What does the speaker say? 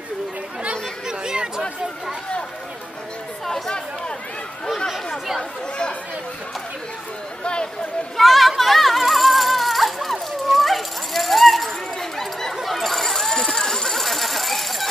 Ну, наверное.